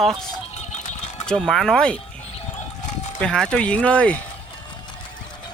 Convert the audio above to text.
เจ้าหมาน้อย ไปหาเจ้าหญิงเลย